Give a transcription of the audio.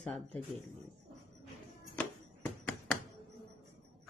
साध्य गेली.